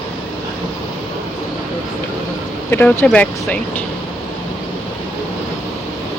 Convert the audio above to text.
এটা হচ্ছে back side.